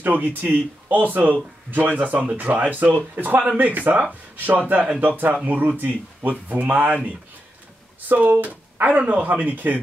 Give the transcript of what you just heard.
Stogie T also joins us on the drive. So it's quite a mix, huh? Shota and Dr. Moruti with Vumani. So I don't know how many kids